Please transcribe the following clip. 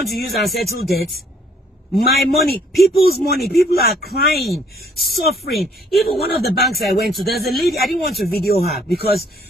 To use and settle debts? My money, people's money, people are crying, suffering. Even one of the banks I went to, there's a lady, I didn't want to video her because